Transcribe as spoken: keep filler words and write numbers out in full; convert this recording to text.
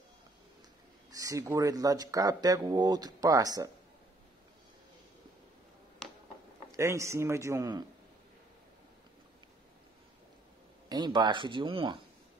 Segura ele do lado de cá, pega o outro, passa em cima de um, embaixo de uma.